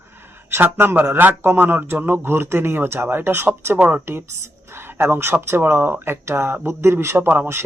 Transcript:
7 নম্বর, রাগ কমানোর জন্য ঘুরতে নিয়ে যাওয়া। এটা সবচেয়ে বড় টিপস এবং সবচেয়ে বড় একটা বুদ্ধির বিষয়, পরামর্শের।